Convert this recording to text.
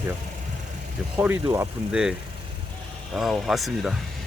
이제 허리도 아픈데 왔습니다.